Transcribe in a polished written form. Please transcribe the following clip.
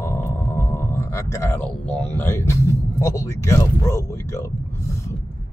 That guy had a long night. Holy cow, bro, wake up.